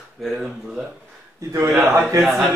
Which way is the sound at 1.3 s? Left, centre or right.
Right.